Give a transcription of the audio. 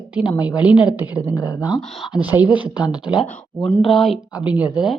நம்மை வழிநடத்துகிறதுங்கிறது தான் அந்த சைவ சித்தாந்தத்தில் ஒன்றாய் அப்படிங்கிறத.